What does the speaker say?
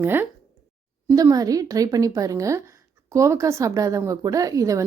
இந்த மாதிரி ட்ரை பண்ணி பாருங்கள். கோவக்காய் சாப்பிடாதவங்க கூட இதை வந்து.